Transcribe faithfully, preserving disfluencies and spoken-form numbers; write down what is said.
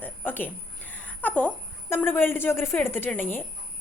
Okay, അപ്പോൾ നമ്മുടെ world geography എടുത്തിട്ടുണ്ടെങ്കിൽ.